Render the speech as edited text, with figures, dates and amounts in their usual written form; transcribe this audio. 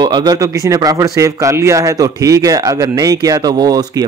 तो अगर तो किसी ने प्रॉफिट सेव कर लिया है तो ठीक है, अगर नहीं किया तो वो उसकी।